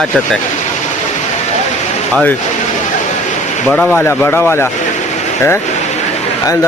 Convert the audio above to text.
അറ്റത്തെ അത് ബടവാല ബടവാല. അതെന്താ?